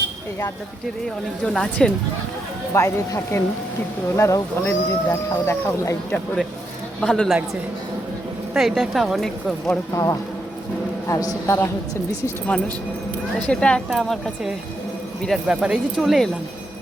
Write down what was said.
এই আদ্যাপীঠের এই অনেকজন আছেন, বাইরে থাকেন, কিন্তু ওনারাও বলেন যে দেখাও দেখাও লাইভটা করে, ভালো লাগছে। তাই এটা একটা অনেক বড় পাওয়া। আর তারা হচ্ছেন বিশিষ্ট মানুষ, তো সেটা একটা আমার কাছে বিরাট ব্যাপার। এই যে চলে এলাম।